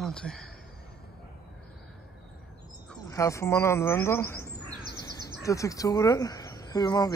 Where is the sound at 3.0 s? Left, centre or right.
Centre.